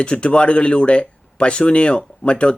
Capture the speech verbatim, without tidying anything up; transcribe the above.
ചുറ്റുപാടുകളിലൂടെ പശുവിനെയോ മറ്റോ.